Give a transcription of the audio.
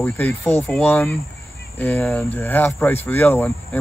We paid full for one and half price for the other one. And